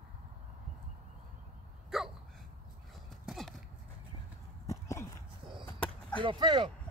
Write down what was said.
Go. Get upfield.